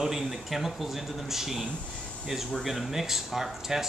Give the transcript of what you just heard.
Loading the chemicals into the machine is we're going to mix our potassium.